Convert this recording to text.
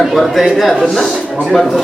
ಕೊರತೆ ಇದೆ, ಅದನ್ನು 9.